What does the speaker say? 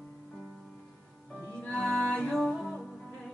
일하여.